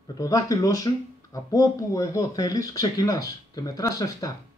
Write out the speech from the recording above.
Με το δάχτυλό σου, από όπου εδώ θέλεις, ξεκινάς και μετράς 7.